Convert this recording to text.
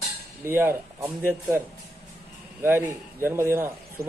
BR Ambedkar గారి జన్మదిన శుభ.